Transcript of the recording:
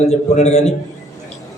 చెప్పుకున్నాడు. కానీ.